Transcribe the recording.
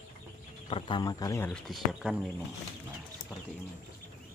Pertama kali harus disiapkan minuman. Nah, seperti ini.